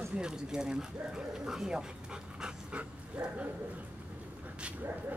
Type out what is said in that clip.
Be able to get him. Heel.